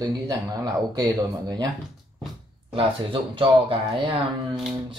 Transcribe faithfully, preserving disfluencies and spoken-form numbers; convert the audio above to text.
Tôi nghĩ rằng nó là ok rồi mọi người nhé. Là sử dụng cho cái um,